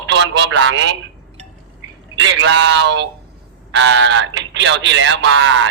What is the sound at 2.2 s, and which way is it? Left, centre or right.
Speech, right.